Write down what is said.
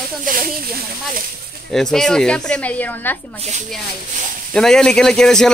No son de los indios normales. Pero Eso sí es. siempre Me dieron lástima que estuvieran ahí. Y Nayeli, ¿qué le quiere decir a